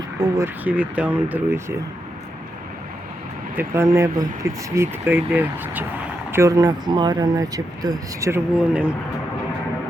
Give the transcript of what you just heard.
Поверхів і там, друзі. Така небо, підсвітка йде, чорна хмара, начебто з червоним.